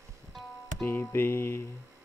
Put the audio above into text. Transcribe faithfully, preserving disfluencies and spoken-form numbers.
B B.